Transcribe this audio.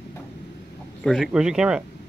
Where's your camera at?